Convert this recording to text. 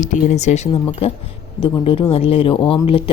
Beat ചെയ്തതിന് ശേഷം നമുക്ക് ഇതുകൊണ്ടൊരു നല്ലൊരു ഓംലെറ്റ്.